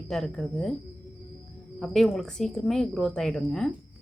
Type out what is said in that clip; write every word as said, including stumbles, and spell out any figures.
இருக்கிறது. அப்படியே உங்களுக்கு சீக்கிரமே க்ரோத் ஆகிடுங்க.